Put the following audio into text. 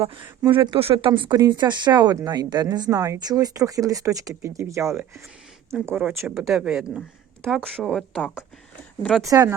Може, то, що там з корінця ще одна йде, не знаю. Чогось трохи листочки підів'яли. Ну, коротше, буде видно. Так що отак. Драцена.